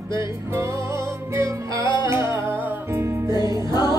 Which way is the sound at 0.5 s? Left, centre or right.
Right.